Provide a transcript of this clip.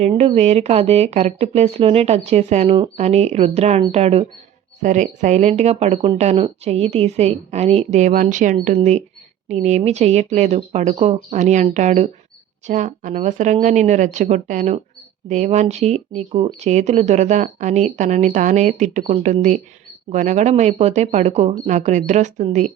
రెండు వేరు కాదే, కరెక్ట్ ప్లేస్లోనే టచ్ చేశాను అని రుద్ర అంటాడు. సరే సైలెంట్గా పడుకుంటాను, చెయ్యి తీసేయ్ అని దేవాన్షి అంటుంది. నేనేమీ చెయ్యట్లేదు, పడుకో అని అంటాడు. ఛా, అనవసరంగా నిన్ను రెచ్చగొట్టాను దేవాన్షి, నీకు చేతులు దురద అని తనని తానే తిట్టుకుంటుంది. గొనగడం అయిపోతే పడుకో, నాకు నిద్ర వస్తుంది.